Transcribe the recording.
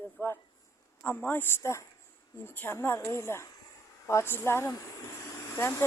Var. Ama işte imkanlar öyle. Bacılarım, ben de.